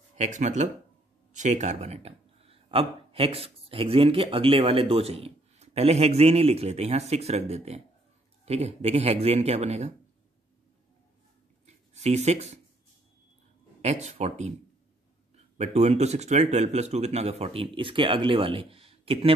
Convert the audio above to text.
Hex मतलब 6 carbon atom. अब hexane के अगले वाले दो चाहिए, पहले हेक्सेन ही लिख लेते हैं, यहाँ 6 रख देते हैं, ठीक है। देखिए हेक्सेन क्या बनेगा, C6H14, 2 into 6 12, 12 plus 2 कितना हो गया 14। इसके अगले वाले कितने